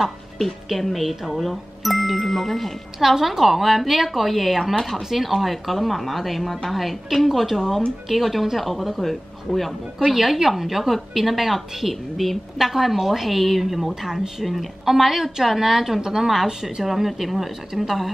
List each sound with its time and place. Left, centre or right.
0.7 s speech: centre
3.0 s a woman's voice: centre
10.1 s a woman's voice: centre
16.8 s a woman's voice: centre